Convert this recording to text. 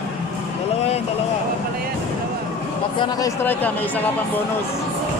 Dalawa yan, dalawa. Dalawa pala yan, dalawa. Pagka naka-strike ka, may isa ka pang bonus.